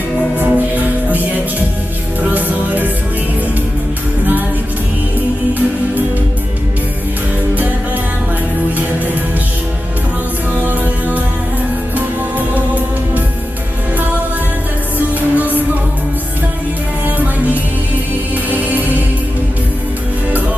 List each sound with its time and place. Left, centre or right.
0.3 s music: right
2.3 s music: right
10.6 s music: right
14.9 s music: right
17.2 s music: right